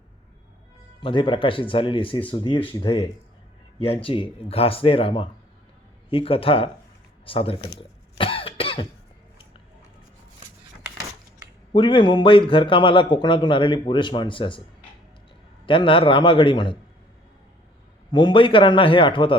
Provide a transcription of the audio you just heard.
मध्ये प्रकाशित झालेली श्री सुधीर शिधये यांची घासरे रामा ही कथा सादर करतो. पूर्वी मुंबईत घरकामाला कोकणातून आलेली पुरुष माणसं असत. त्यांना रामागडी म्हणत. मुंबईकरांना हे आठवत.